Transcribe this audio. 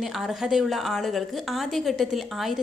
അർഹതയുള്ള ആളുകൾക്ക് ആദ്യഘട്ടത്തിൽ 1000.